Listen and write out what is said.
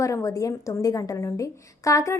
ఉదయం 9 గంటల నుండి కాకినాడ.